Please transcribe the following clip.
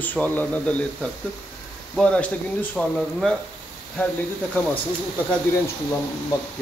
Farlarına da led taktık. Bu araçta gündüz farlarına her ledi takamazsınız. Mutlaka direnç kullanmak.